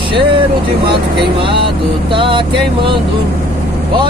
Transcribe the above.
Cheiro de mato queimado, tá queimando.